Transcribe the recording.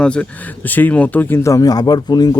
আছে, তো সেই মতো কিন্তু আমি আবার প্রুনিং।